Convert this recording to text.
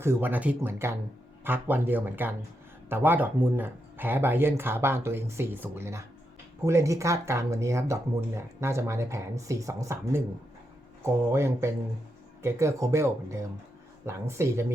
คือวันอาทิตย์เหมือนกัน พักวันเดียวเหมือนกัน แต่ว่าดอร์ทมุนด์น่ะแพ้บาเยิร์นคาบ้านตัวเอง 4-0 เลยนะ ผู้เล่นที่คาดการณ์วันนี้ครับดอร์ทมุนด์เนี่ยน่าจะมาในแผน 4-2-3-1 โกก็ยังเป็นเกเกอร์โคเบลเหมือนเดิม หลัง 4 จะมี